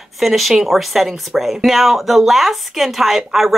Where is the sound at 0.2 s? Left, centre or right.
Centre.